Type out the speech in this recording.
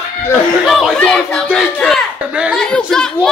Pick up my daughter from daycare, man. She's